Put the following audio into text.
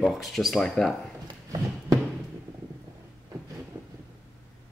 Box just like that.